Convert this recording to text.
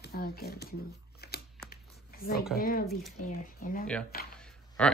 I would give it to me. Because, like, then it'll be fair, you know? Yeah.